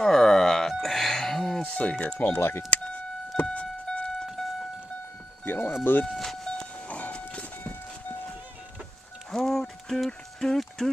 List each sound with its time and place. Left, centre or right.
0.0 s music: centre
1.6 s music: left
2.1 s speech: left
3.8 s vehicle: centre
4.3 s vehicle: centre
5.4 s speech: left
6.0 s speech: centre
6.4 s train: centre
6.9 s vehicle: left
9.3 s a sound: centre